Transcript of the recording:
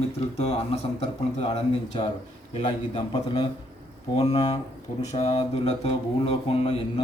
మిత్రులతో అన్న సంతర్పణతో ఆనందించారు. ఇలా ఈ దంపతులు పూర్ణ పురుషాదులతో భూలోకంలో ఎన్నో.